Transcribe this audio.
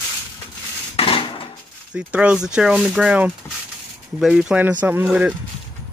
He throws the chair on the ground. He may be planning something with it.